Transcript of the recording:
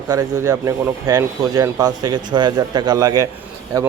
আকারে যদি আপনি কোনো ফ্যান খোঁজেন 5 থেকে 6 হাজার টাকা লাগে এবং।